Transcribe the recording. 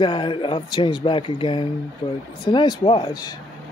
That I've changed back again, but it's a nice watch.